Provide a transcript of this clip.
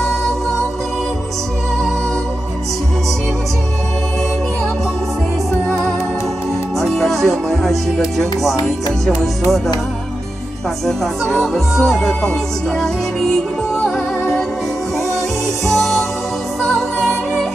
来，感谢我们爱心的捐款，感谢我们所有的大哥大姐，我们所有的董事长，谢谢。